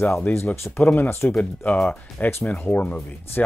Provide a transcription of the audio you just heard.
Out. These look, put them in a stupid X-Men horror movie. See